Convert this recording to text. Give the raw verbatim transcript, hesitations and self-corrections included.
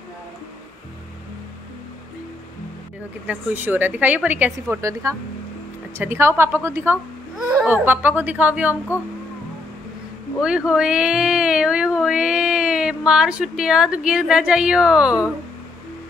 देखो कितना खुश हो रहा है। दिखाइए परी कैसी फोटो दिखा। अच्छा दिखाओ पापा को दिखाओ, ओ पापा को दिखाओ भी ओम को। ओए होए ओए होए मार छुट्टिया तू गिर ना जाइयो।